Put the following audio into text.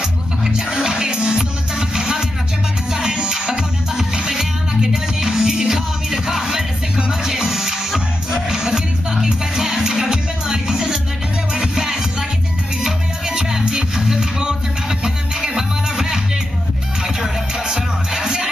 Well, fuck a check the looking. So much time I can hug and I trip on the something. I call up, I trip it down like a dungeon. You can call me the cough medicine curmudgeon. My feelings fucking fantastic. I'm tripping like Jesus in the desert when he fasted. Like it's in every story I get trapped in. Cause we won't survive, I cannot make it by the rafting. Like you're at Epcot Center on acid.